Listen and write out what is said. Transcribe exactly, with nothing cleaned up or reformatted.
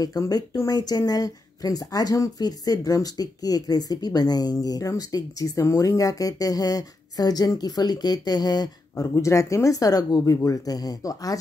Welcome back to my channel. Friends, आज हम फिर से ड्रम स्टिक की एक रेसिपी बनाएंगे। ड्रम स्टिक जिसे मोरिंगा कहते हैं, सहजन की फली कहते हैं और गुजराती में सरगवो भी बोलते हैं। तो आज।